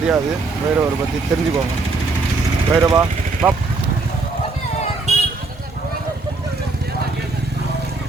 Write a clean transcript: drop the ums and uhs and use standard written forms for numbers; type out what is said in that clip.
தெரியாது பைரவரை பற்றி தெரிஞ்சுக்கோங்க. பைரவா.